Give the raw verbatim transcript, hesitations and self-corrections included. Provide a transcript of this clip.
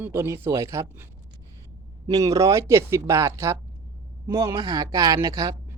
ตัวนี้สวยครับ หนึ่งร้อยเจ็ดสิบบาทครับ ม่วงมหาการนะครับ